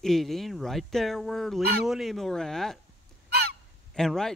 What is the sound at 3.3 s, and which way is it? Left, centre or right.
Fowl, right.